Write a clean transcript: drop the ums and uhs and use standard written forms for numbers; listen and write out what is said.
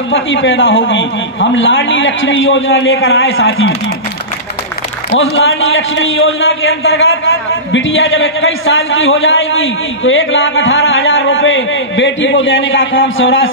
लखपति पैदा होगी। हम लाडली लक्ष्मी योजना लेकर आए साथी। उस लाडली लक्ष्मी योजना के अंतर्गत बिटिया जब 21 साल की हो जाएगी तो 1,18,000 रुपए बेटी को देने का काम शिवराज।